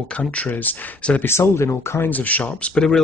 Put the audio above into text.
Countries, so they'd be sold in all kinds of shops, but a real